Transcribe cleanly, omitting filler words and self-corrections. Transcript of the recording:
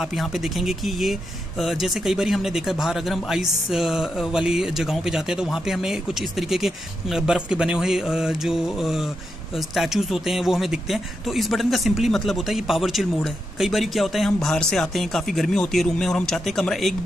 आप यहाँ पे देखेंगे कि ये जैसे कई बार हमने देखा है बाहर अगर हम आइस वाली जगहों पे जाते हैं तो वहाँ पे हमें कुछ इस तरीके के बर्फ़ के बने हुए जो स्टैचूज होते हैं वो हमें दिखते हैं। तो इस बटन का सिंपली मतलब होता है ये power chill mode है। कई बार क्या होता है, हम बाहर से आते हैं, काफ़ी गर्मी होती है रूम में और हम चाहते हैं कमरा एक